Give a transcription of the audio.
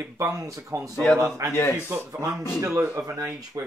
It bungs a console up, and if you've got, I'm still of an age where.